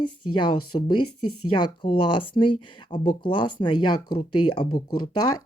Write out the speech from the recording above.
Я особистість, я класний або класна, я крутий або крута.